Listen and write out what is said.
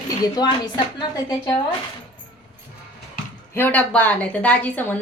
घेतो आम्ही सपना तर त्याच्यावर. हे डब्बा आलाय तर दाजीचं म्हणणं.